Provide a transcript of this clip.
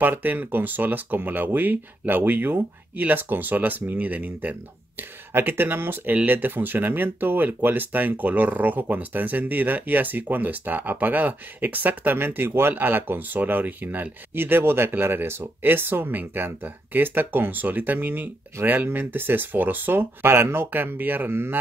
Comparten consolas como la Wii, la Wii U y las consolas mini de Nintendo. Aquí tenemos el LED de funcionamiento, el cual está en color rojo cuando está encendida y así cuando está apagada, exactamente igual a la consola original. Y debo de aclarar eso, eso me encanta, que esta consolita mini realmente se esforzó para no cambiar nada.